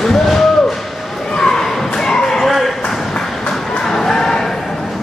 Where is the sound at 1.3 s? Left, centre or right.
Centre.